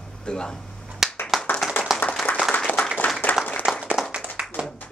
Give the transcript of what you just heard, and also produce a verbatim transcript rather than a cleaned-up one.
Tương lai.